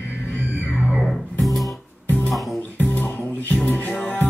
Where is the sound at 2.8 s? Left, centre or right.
Left.